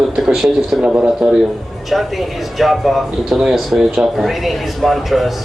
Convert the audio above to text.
Tylko siedzi w tym laboratorium, chanting his japa, intonuje swoje japa, reading his mantras.